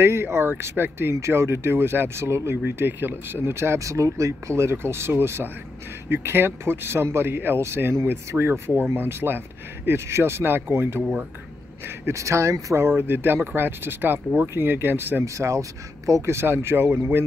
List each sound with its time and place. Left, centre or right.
0.0 s speech: right
12.1 s speech: right
12.7 s speech: right
15.2 s speech: right